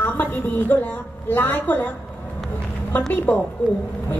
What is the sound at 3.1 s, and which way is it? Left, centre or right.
Speech, left.